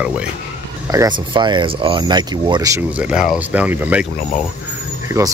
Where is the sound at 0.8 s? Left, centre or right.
Centre.